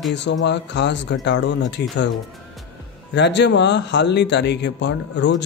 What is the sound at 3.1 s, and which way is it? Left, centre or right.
Speech, left.